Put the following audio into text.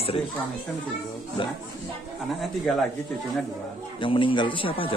Suami istri masih hidup. Anaknya 3 lagi, cucunya 2. Yang meninggal itu siapa aja?